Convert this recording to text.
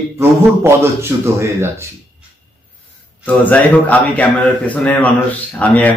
প্রভুর পদচ্যুত হয়ে যাচ্ছি। তো যাই হোক, আমি ক্যামেরার পেছনের মানুষ, আমি।